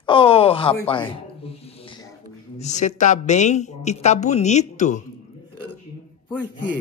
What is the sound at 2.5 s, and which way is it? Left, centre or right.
A woman's voice, left.